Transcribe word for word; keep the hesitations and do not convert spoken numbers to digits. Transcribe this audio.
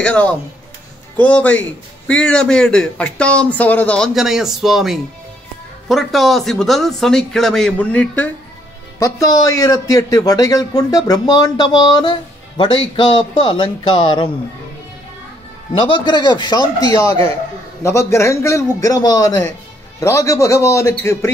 ராம். கோவை பீளமேடு அஷ்டாம்சவரத ஆஞ்சநேய சுவாமி புரட்டாசி முதல் சனிக்கிழமையை முன்னிட்டு பத்தாயிரத்தி எட்டு வடைகள் கொண்ட பிரம்மாண்டமான வடைக்காப்பு அலங்காரம். நவக்கிரக சாந்தியாக நவக்கிரகங்களில் உக்கிரமான ராகு பகவானுக்கு.